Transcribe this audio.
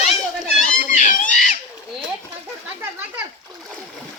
दोघं झाले आतमध्ये. एक, माग धर, माग धर, माग धर.